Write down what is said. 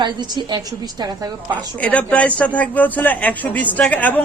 Price দিচ্ছি 120 টাকা থাকবে, 500। এটা প্রাইসটা থাকবে হচ্ছে 120 টাকা এবং।